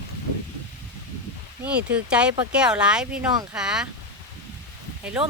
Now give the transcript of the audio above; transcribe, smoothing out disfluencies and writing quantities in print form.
นี่ถืกใจป้าแก้วหลายพี่น้องค่ะ ให้ลม